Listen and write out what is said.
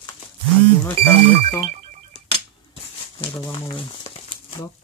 Alguno está abierto. Pero vamos a ver. Dos.